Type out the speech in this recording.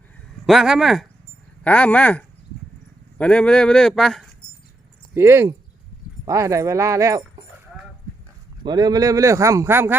มาครับมา ครับมา มาเด้อมาเด้อมาเด้อไป พี่เอง ไปได้เวลาแล้ว มาเร็วมาเร็วมาเร็วคำคำค